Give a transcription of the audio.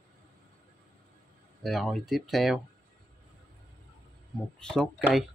Rồi tiếp theo một số cây.